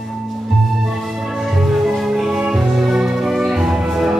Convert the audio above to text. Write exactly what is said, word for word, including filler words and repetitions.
(no speech)